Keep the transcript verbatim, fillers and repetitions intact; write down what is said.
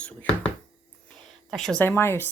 Так що займаюся.